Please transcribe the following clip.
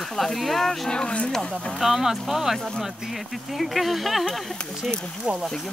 Prieš jau Tomo spalvos, matai, atitinka. Čia jeigu buvo.